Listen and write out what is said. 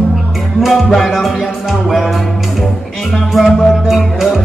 Rub right up, yes I will. In a rubber dub dub.